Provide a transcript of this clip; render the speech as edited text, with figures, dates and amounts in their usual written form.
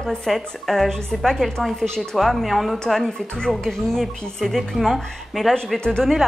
Recette, je sais pas quel temps il fait chez toi, mais en automne il fait toujours gris et puis c'est déprimant. Mais là je vais te donner la